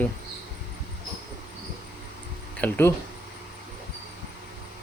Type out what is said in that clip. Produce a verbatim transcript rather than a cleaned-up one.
Equal to.